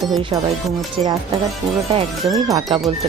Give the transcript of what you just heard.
হয়ে সবাই ঘুমোচ্ছে। রাস্তাঘাট পুরোটা একদমই ফাঁকা বলতে।